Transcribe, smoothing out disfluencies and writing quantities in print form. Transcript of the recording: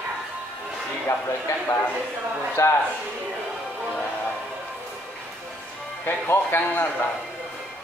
Khi gặp được các bạn phương xa, cái khó khăn là.